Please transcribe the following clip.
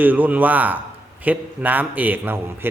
รุ่นว่าเพชรน้ำเอกนะผมเพชร